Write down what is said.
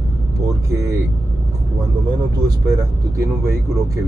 Porque cuando menos tú esperas, tú tienes un vehículo que